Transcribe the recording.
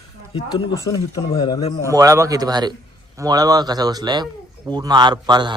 इथून घुसून इथून बाहेर आले. मोळा बघ किती भारी, मोळा बघा कसा घुसलाय, पूर्ण आरपार झाला.